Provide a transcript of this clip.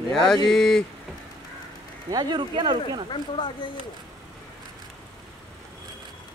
नेहा जी, नेहा जी रुकिए ना, रुकिए ना। मैम थोड़ा आगे आइए।